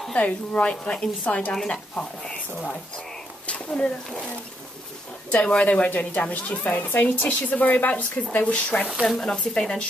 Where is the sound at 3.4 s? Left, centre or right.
Left.